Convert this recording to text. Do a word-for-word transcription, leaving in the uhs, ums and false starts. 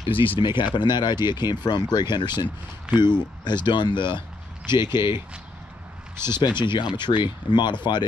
It was easy to make happen, and that idea came from Greg Henderson, who has done the J K suspension geometry and modified it.